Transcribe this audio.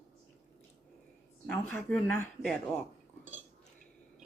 หนาวคักอยู่นะ แดดออก